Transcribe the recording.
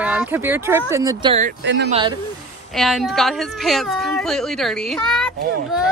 Kabir tripped in the dirt, in the mud, and got his pants completely dirty.